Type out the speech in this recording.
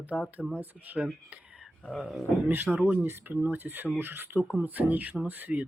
Дати меседжі міжнародній спільноті, цьому жорстокому цинічному світу.